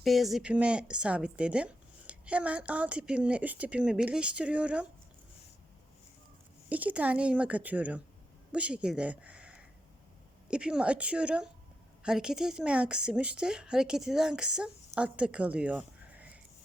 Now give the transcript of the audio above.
Beyaz ipime sabitledim. Hemen alt ipimle üst ipimi birleştiriyorum. 2 tane ilmek atıyorum. Bu şekilde ipimi açıyorum. Hareket etmeyen kısım üstte, hareket eden kısım altta kalıyor.